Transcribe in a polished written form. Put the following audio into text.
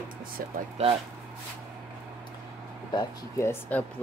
Sit like that. Back you guys up.